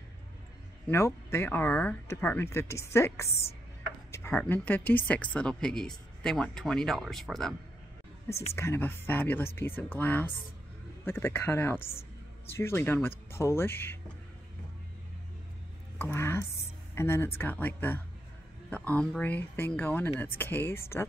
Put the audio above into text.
Nope, they are Department 56. Department 56 little piggies. They want $20 for them. This is kind of a fabulous piece of glass. Look at the cutouts. It's usually done with Polish glass, and then it's got like the ombre thing going, and it's cased.